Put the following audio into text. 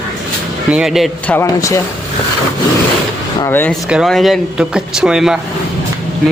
New added થવાનું છે. હવે કરવાની છે ટૂંક જ સમયમાં.